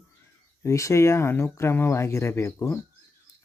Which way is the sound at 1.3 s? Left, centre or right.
Left.